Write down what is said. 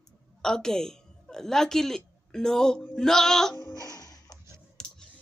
Okay, luckily, no, no.